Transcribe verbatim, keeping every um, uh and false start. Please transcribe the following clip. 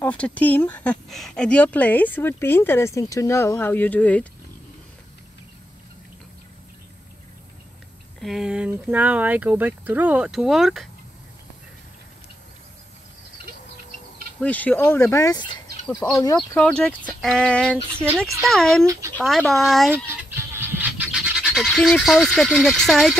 Of the team at your place. Would be interesting to know how you do it. And now I go back to, to work. Wish you all the best with all your projects and see you next time. Bye bye. The guinea fowl's getting excited.